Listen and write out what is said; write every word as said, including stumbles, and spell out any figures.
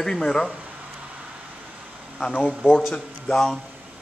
Heavy metal and all bolted down.